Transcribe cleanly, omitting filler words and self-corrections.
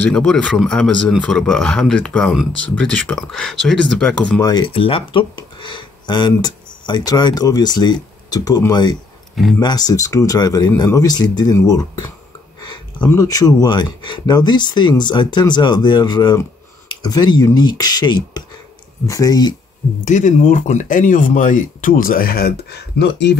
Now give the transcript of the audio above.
I bought it from Amazon for about £100, British pound. So here is the back of my laptop, and I tried obviously to put my massive screwdriver in, and obviously it didn't work. I'm not sure why. Now these things, it turns out they're a very unique shape. They didn't work on any of my tools I had, not even.